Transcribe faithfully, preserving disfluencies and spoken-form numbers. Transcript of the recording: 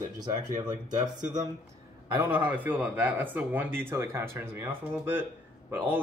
That just actually have like depth to them. I don't know how I feel about that. That's the one detail that kind of turns me off a little bit. But all